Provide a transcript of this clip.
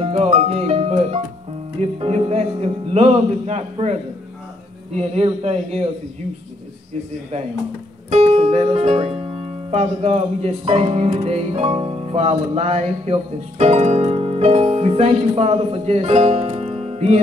God gave you. But if love is not present, then everything else is useless. It's in vain. So let us pray. Father God, we just thank you today for our life, health, and strength. We thank you, Father, for just being